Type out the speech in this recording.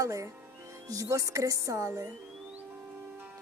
Й воскресали.